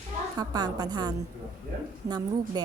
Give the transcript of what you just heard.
พระปรางค์ประธาน นำรูปแบบ